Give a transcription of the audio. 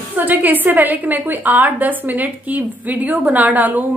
सोचा कि इससे पहले कि मैं कोई 8-10 मिनट की वीडियो बना डालूं,